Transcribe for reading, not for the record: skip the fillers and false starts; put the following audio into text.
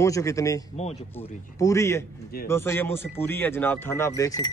मुंह ਚੋਂ कितनी? मुंह ਚੋਂ पूरी जी। पूरी है। जी। दोस्तों, ये मुंह से पूरी है जनाब। थन आप देख सकते।